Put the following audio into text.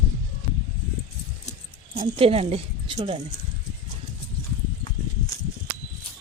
అంతేనండి, చూడండి.